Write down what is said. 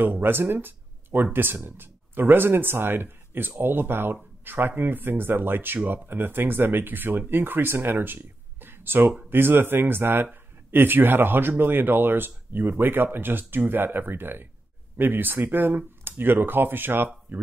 Resonant or dissonant? The resonant side is all about tracking the things that light you up and the things that make you feel an increase in energy. So these are the things that if you had $100 million, you would wake up and just do that every day. Maybe you sleep in, you go to a coffee shop, you